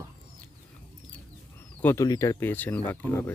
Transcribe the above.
কত লিটার পেয়েছেন বা কীভাবে?